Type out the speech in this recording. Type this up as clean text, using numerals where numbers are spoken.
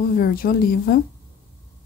Verde oliva.